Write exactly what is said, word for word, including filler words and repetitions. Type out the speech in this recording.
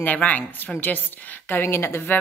Their ranks from just going in at the very